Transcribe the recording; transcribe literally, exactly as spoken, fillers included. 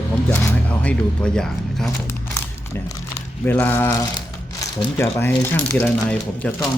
ผมจะเอาให้เอาให้ดูตัวอย่างนะครับผม เนี่ย เวลา ผมจะไปให้ช่างเจียระไนผมจะต้อง